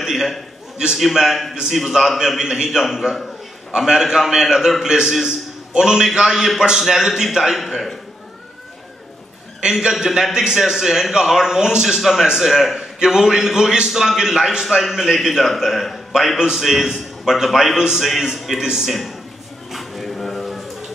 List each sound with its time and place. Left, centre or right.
0.0 s a man's voice: centre
9.6 s a man's voice: centre
9.9 s a man's voice: centre
19.7 s a sound: centre